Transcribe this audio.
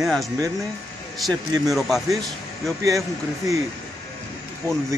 Νέα Σμύρνη σε πλημμυροπαθείς, οι οποίοι έχουν κριθεί.